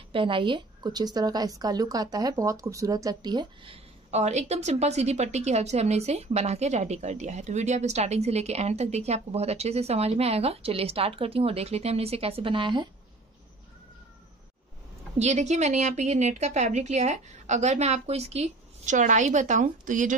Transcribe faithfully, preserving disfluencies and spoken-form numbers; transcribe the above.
पहनाइए। कुछ इस तरह का इसका लुक आता है, बहुत खूबसूरत लगती है और एकदम सिंपल सीधी पट्टी की हेल्प से हमने इसे बना के रेडी कर दिया है। तो वीडियो आप स्टार्टिंग से लेके एंड तक देखिए, आपको बहुत अच्छे से समझ में आएगा। चलिए स्टार्ट करती हूँ और देख लेते हैं हमने इसे कैसे बनाया है। ये देखिए, मैंने यहाँ पे ये नेट का फैब्रिक लिया है। अगर मैं आपको इसकी चौड़ाई बताऊं तो ये जो